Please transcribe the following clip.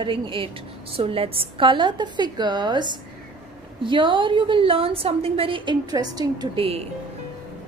It. So let's color the figures. Here you will learn something very interesting today.